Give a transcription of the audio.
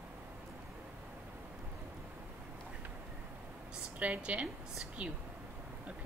Stretch and skew. Okay.